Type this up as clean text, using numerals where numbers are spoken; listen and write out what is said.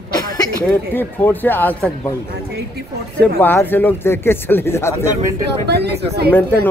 84 से आज तक बंद है। 84 से बाहर से लोग देख के चले जाते हैं। मेंटेन।